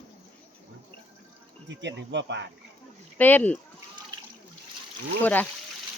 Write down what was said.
ที่เต้นให้บ่ปาน เต้น พูดอะ